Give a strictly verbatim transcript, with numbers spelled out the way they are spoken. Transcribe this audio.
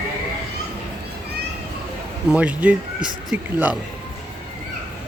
মসজিদ ইস্তিকলাল।